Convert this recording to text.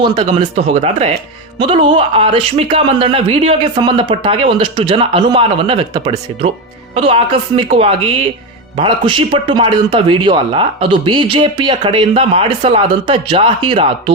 ಅಂತ ಗಮನಿಸ್ತಾ ಹೋಗೋದಾದ್ರೆ, ಮೊದಲು ಆ ರಶ್ಮಿಕಾ ಮಂದಣ್ಣ ವಿಡಿಯೋಗೆ ಸಂಬಂಧಪಟ್ಟ ಹಾಗೆ ಒಂದಷ್ಟು ಜನ ಅನುಮಾನವನ್ನ ವ್ಯಕ್ತಪಡಿಸಿದ್ರು. ಅದು ಆಕಸ್ಮಿಕವಾಗಿ ಬಹಳ ಖುಷಿಪಟ್ಟು ಮಾಡಿದಂಥ ವಿಡಿಯೋ ಅಲ್ಲ, ಅದು ಬಿಜೆಪಿಯ ಕಡೆಯಿಂದ ಮಾಡಿಸಲಾದಂಥ ಜಾಹೀರಾತು.